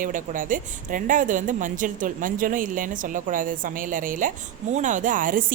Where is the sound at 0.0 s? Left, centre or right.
Right.